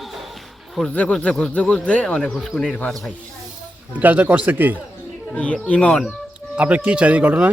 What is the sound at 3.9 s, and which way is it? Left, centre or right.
Speech, right.